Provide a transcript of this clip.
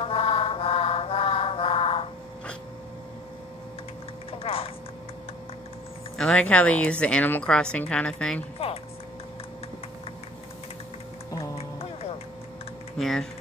I like how they use the Animal Crossing kind of thing. Thanks. Oh. Yeah.